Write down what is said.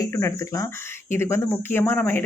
ஒன்று எடுத்துக்கலாம். இதுக்கு வந்து முக்கியமாக நம்ம.